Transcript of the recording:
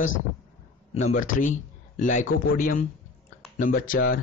Number 3 lycopodium, number 4।